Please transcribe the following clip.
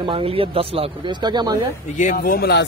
मांग लिया 10 लाख रुपए। इसका क्या मांगा है? ये वो मुलाजिम।